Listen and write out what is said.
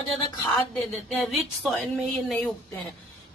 ज्यादा खाद दे देते हैं, रिच सॉइल में ये नहीं उगते हैं।